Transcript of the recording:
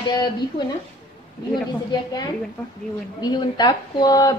Ada bihun ah. Bihun disediakan. Bihun apa? Bihun. Bihun takwa.